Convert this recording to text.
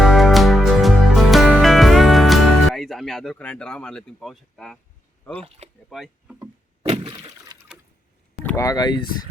Guys, आम्ही आदर drum आणला, तुम्ही पाहू शकता. हो, हे पाय पहा गाईज.